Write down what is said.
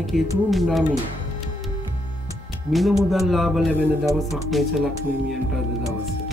කේතු 9. මිල මුදල් ලාභ ලැබෙන දවසක් මේෂ ලග්න හිමියන්ට අද දවස.